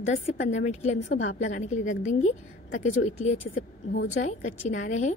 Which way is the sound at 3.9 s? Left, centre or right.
Left.